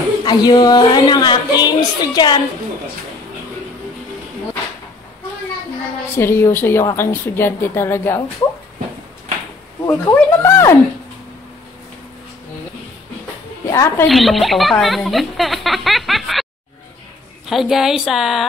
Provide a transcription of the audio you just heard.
Ayun, ang aking estudyante. Seryoso yung aking estudyante talaga. Oh. Uy, kaway naman. Iatay ng mga tawhanan eh. Hi guys,